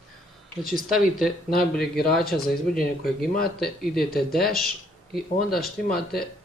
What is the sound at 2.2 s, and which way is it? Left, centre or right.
Speech, left.